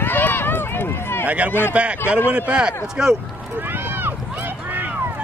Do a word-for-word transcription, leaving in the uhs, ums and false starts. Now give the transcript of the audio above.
I gotta win it back. Gotta win it back. Let's go.